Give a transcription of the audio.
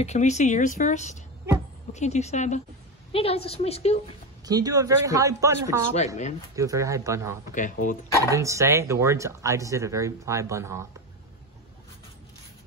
Can we see yours first? No. Okay, do Saba. Hey guys, this is my scoot. Can you do a very high bun hop? Swag, man. Do a very high bun hop. Okay, hold. I didn't say the words. I just did a very high bun hop.